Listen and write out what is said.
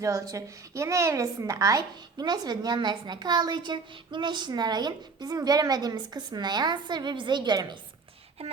Oluşur. Yeni evresinde ay, güneş ve dünyanın arasında kaldığı için güneş ışınları ayın bizim göremediğimiz kısmına yansır ve biz ayı göremeyiz. Hemen.